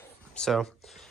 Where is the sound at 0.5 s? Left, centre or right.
Centre.